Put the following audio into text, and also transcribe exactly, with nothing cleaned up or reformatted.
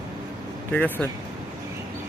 ঠিক আছে।